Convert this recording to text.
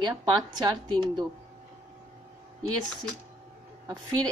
गया 5 4 3 2, ये से। अब फिर।